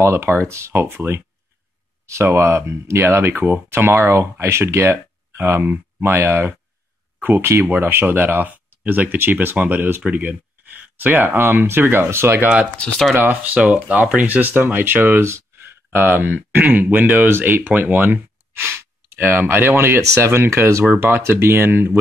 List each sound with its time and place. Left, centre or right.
0.0 s speech: right
5.4 s speech: right
15.2 s a sound: right
16.5 s speech: right